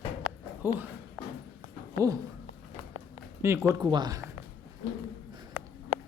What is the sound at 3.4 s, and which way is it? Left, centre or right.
Speech, centre.